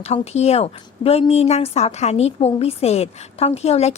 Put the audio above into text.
ท่องเที่ยว โดยมีนางสาวฐานิตวงศ์วิเศษ ท่องเที่ยวและ